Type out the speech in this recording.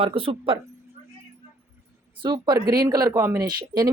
Work super super green colour combination.